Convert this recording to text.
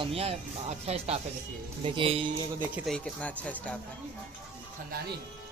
अच्छा स्टाफ है। देखिए, देखिए ये देखिए तो ये कितना अच्छा स्टाफ है, खानदानी।